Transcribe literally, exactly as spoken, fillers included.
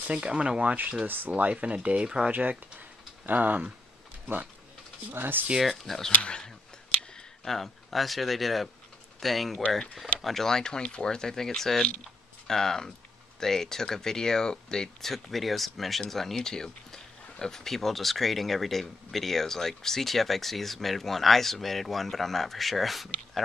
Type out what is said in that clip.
I think I'm gonna watch this Life in a Day project. Um, last year, that was my brother. Um, last year they did a thing where on July twenty-fourth, I think it said, um, they took a video, they took video submissions on YouTube of people just creating everyday videos. Like C T F X C submitted one, I submitted one, but I'm not for sure. I